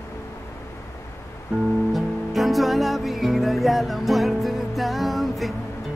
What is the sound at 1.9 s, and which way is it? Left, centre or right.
Music, centre.